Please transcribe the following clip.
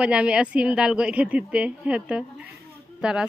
ᱧᱟᱢᱮᱜᱼᱟ ᱥᱤᱢ ᱫᱟᱞ ᱜᱚᱡ ᱠᱷᱟᱹᱛᱤᱨ ᱛᱮ᱾ ᱦᱮᱸᱛᱚ ᱛᱟᱨᱟ᱾